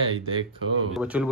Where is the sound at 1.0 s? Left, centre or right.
Centre.